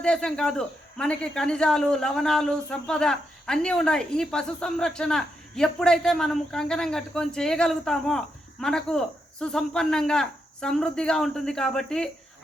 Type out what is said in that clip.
దేశం కాదు, మనకి ఖనిజాలు, లవణాలు, సంపద అన్నీ ఉన్నాయి. ఈ పశు సంరక్షణ ఎప్పుడైతే మనము కంకణం కట్టుకొని చేయగలుగుతామో మనకు సుసంపన్నంగా సమృద్ధిగా ఉంటుంది. కాబట్టి.